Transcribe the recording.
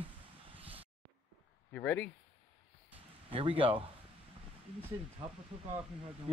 You ready? Here we go. You can see the top I took off.